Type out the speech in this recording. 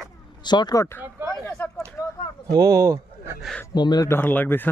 Shortcut हो, मम्मीलाई डर लाग्दैछ।